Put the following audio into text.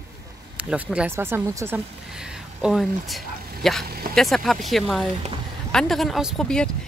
Läuft mir gleich das Wasser im Mund zusammen. Und ja, deshalb habe ich hier mal anderen ausprobiert.